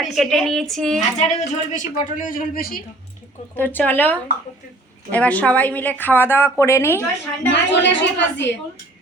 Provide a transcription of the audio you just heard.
কেটে নিয়েছি। আচারেও ঝোল বেশি, পটলেও ঝোল বেশি। তো চলো এবার সবাই মিলে খাওয়া দাওয়া করে নিই। চলে আসি পাশ দিয়ে।